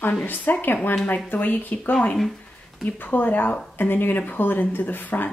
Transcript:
On your second one, like the way you keep going, you pull it out and then you're gonna pull it in through the front.